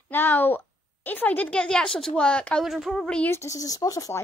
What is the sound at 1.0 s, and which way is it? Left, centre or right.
A woman's voice, left.